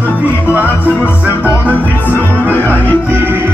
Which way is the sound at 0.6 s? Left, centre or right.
Left.